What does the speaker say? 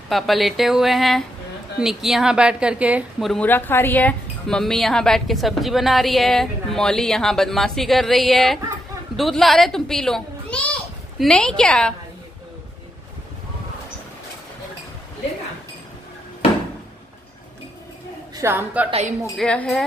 पापा लेटे हुए हैं, निक्की यहाँ बैठ करके मुरमुरा खा रही है, मम्मी यहाँ बैठ के सब्जी बना रही है, मौली यहाँ बदमाशी कर रही है। दूध ला रहे, तुम पी लो। नहीं क्या? शाम का टाइम हो गया है।